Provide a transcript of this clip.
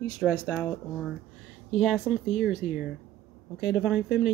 He's stressed out, or he has some fears here. Okay, Divine Feminine,